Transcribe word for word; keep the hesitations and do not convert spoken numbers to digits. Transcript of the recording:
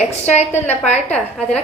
Extra ಐತಲ್ಲ part, ಅದನ್ನ.